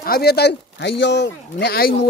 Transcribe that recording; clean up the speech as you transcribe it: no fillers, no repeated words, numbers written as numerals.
ឲ្យវាទៅហើយយកម្នាក់ឯងមួយ។